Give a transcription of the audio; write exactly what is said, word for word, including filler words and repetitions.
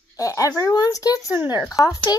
Everyone gets in their coffee.